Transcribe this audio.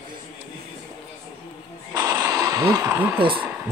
Who has?